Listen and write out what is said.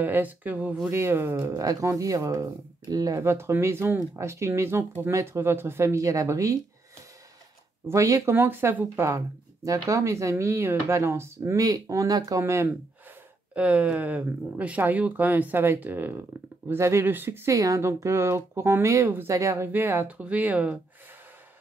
Est-ce que vous voulez agrandir votre maison, acheter une maison pour mettre votre famille à l'abri? Voyez comment que ça vous parle. D'accord, mes amis, balance. Mais on a quand même le chariot, quand même, ça va être... Vous avez le succès, hein, donc au courant mai, vous allez arriver à trouver...